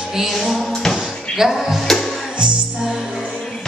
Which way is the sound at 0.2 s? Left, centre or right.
Centre.